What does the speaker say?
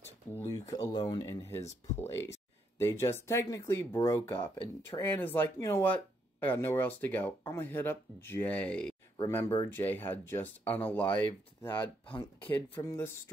Luke alone in his place. They just technically broke up, and Tran is like, you know what? I got nowhere else to go. I'm gonna hit up Jay. Remember, Jay had just unalived that punk kid from the street.